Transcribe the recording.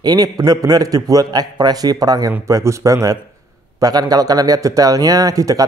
Ini benar-benar dibuat ekspresi perang yang bagus banget. Bahkan kalau kalian lihat detailnya di dekat